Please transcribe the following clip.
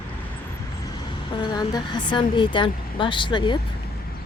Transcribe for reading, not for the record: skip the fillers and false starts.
Oradan da Hasan Bey'den başlayıp.